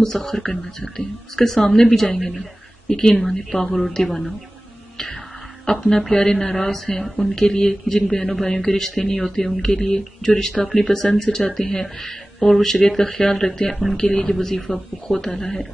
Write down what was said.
मुसख्खर करना चाहते हैं, उसके सामने भी जाएंगे ना, यकीन माने पागल और दीवाना हो। अपना प्यारे नाराज हैं उनके लिए, जिन बहनों भाइयों के रिश्ते नहीं होते उनके लिए, जो रिश्ता अपनी पसंद से चाहते हैं और वो शरीयत का ख्याल रखते हैं उनके लिए ये वजीफ़ा बहुत आला है।